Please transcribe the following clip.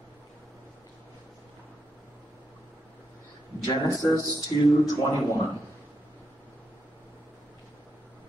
Genesis 2:21.